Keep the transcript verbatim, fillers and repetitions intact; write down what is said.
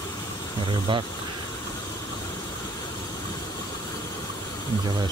Рыбак делает.